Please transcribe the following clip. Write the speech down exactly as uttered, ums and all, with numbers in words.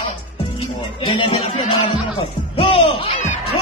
Level up yan, mga ko. Go!